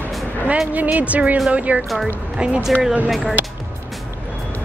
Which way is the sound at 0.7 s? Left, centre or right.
Right.